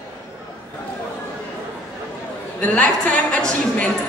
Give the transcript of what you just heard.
The Lifetime Achievement